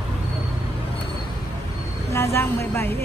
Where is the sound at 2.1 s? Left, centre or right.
Centre.